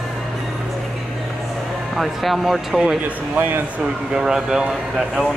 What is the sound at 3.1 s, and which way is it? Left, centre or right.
Speech, right.